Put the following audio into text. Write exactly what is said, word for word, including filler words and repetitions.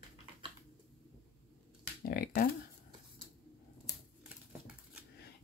There we go.